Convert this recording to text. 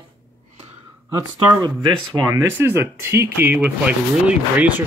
Let's start with this one. This is a tiki with like really razor